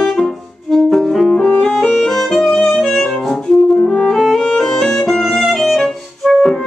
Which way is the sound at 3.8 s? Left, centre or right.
Centre.